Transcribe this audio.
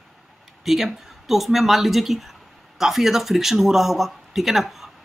ठीक है, तो उसमें मान लीजिए कि काफ़ी ज़्यादा फ्रिक्शन हो रहा होगा, ठीक है ना।